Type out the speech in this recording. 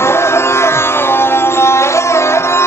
(no speech)